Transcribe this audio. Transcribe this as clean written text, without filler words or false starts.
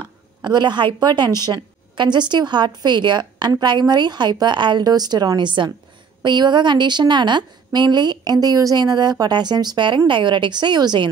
അതുപോലെ hypertension, congestive heart failure and primary hyperaldosteronism. അപ്പോൾ ഈ വക കണ്ടീഷനാണ് മെയിൻലി എന്ത് യൂസ് ചെയ്യുന്നത്? Potassium sparing diuretics use ചെയ്യുന്നത്.